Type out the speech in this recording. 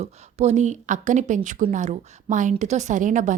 పోనీ అక్కని పెంచుకున్నారు. మా ఇంటితో సరైన